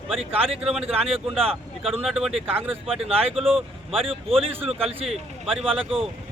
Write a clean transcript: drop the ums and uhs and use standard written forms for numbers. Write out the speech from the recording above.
మరి కార్యక్రమానికి రానియకుండా ఇక్కడ ఉన్నటువంటి కాంగ్రెస్ పార్టీ నాయకులు మరియు పోలీసులు కలిసి మరి వాళ్ళకు